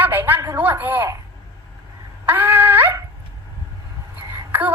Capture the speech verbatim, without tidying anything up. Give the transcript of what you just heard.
วใดงานคือรั่วแท้ ป๊าด คือ